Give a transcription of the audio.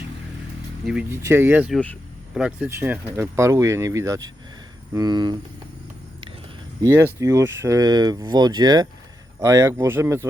I widzicie, jest już praktycznie, paruje, nie widać. Jest już w wodzie, a jak włożymy